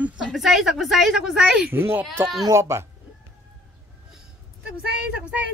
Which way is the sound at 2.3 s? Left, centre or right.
Right.